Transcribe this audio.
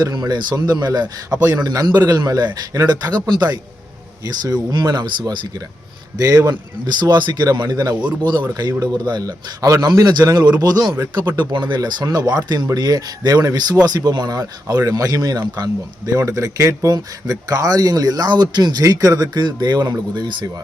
மேலே, என் சொந்த மேலே, அப்பா என்னுடைய நண்பர்கள் மேலே, என்னுடைய தகப்பன் தாய், இயேசுவை உண்மை நான் விசுவாசிக்கிறேன். தேவன் விசுவாசிக்கிற மனிதனை ஒருபோதும் அவர் கைவிடுவதா இல்லை. அவர் நம்பின ஜனங்கள் ஒருபோதும் வெட்கப்பட்டு போனதே இல்லை. சொன்ன வார்த்தையின்படியே தேவனை விசுவாசிப்போமானால் அவருடைய மகிமையை நாம் காண்போம். தேவனிடத்தில் கேட்போம். இந்த காரியங்கள் எல்லாவற்றையும் ஜெயிக்கிறதுக்கு தேவன் நம்மளுக்கு உதவி செய்வார்.